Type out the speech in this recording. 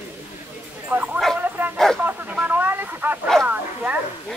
Se qualcuno vuole prendere il posto di Manuele si faccia avanti, eh?